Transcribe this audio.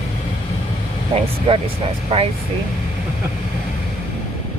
Thanks God it's not spicy.